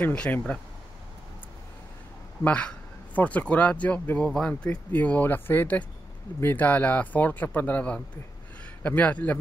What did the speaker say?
Mi sembra. Ma forza e coraggio, devo avanti, io ho la fede, mi dà la forza per andare avanti. La mia